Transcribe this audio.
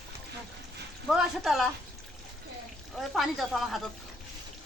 বউ আসে তালা, ওই পানি যত আমার হাতত।